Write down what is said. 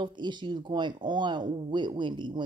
Issues going on with Wendy.